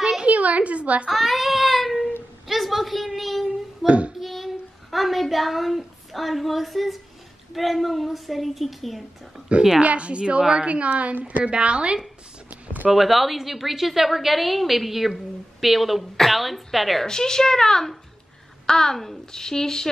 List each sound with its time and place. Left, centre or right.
0.0 s a sound: centre
0.3 s a woman's voice: right
1.0 s child singing: centre
2.4 s a sound: centre
3.8 s speech: right
4.2 s a sound: centre
6.1 s a woman's voice: centre
9.8 s speech: right
10.7 s a woman's voice: right
12.4 s a sound: right
12.9 s a woman's voice: centre
17.0 s a woman's voice: centre